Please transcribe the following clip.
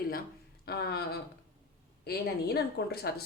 ಇಲ್ಲ. ನಾನು ಏನು ಅಂದ್ಕೊಂಡ್ರು ಸಾಧಿಸ್.